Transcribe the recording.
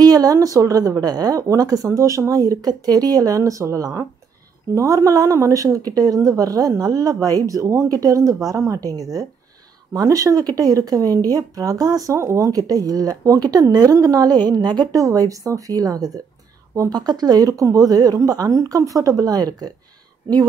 புரியலைன்னு சொல்கிறத விட உனக்கு சந்தோஷமாக இருக்க தெரியலைன்னு சொல்லலாம். நார்மலான மனுஷங்க கிட்ட இருந்து வர்ற நல்ல வைப்ஸ் உன்கிட்ட இருந்து வர மாட்டேங்குது. மனுஷங்க கிட்ட இருக்க வேண்டிய பிரகாசம் உன்கிட்ட இல்லை. உன்கிட்ட நெருங்குனாலே நெகட்டிவ் வைப்ஸ் தான் ஃபீல் ஆகுது. உன் பக்கத்தில் இருக்கும்போது ரொம்ப அன்கம்ஃபர்டபுளாக இருக்குது. நீ.